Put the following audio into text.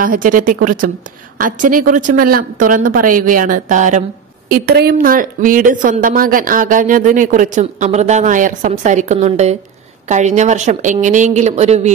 സാഹചര്യത്തെക്കുറിച്ചും അച്ഛനെക്കുറിച്ചുമെല്ലാം തുറന്നു പറയുകയാണ് താരം. ഇത്രയും നാൾ വീട് സ്വന്തമാകാൻ ആകാഞ്ഞതിനെക്കുറിച്ചും അമൃത നായർ സംസാരിക്കുന്നുണ്ട്. കഴിഞ്ഞ വർഷം എങ്ങനെയെങ്കിലും ഒരു